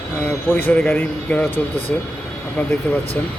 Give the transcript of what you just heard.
পরিসরে গাড়ি ঘোড়া চলতেছে, আপনারা দেখতে পাচ্ছেন।